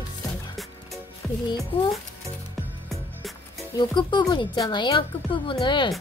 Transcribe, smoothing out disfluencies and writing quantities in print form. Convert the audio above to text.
했어요. 그리고 요 끝부분 있잖아요. 끝부분을